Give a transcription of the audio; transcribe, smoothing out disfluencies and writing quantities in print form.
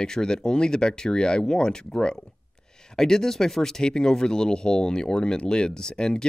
Make sure that only the bacteria I want grow. I did this by first taping over the little hole in the ornament lids and